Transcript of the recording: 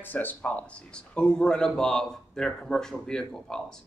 Excess policies over and above their commercial vehicle policies.